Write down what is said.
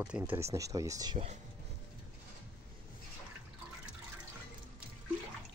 Вот интересно, что есть еще.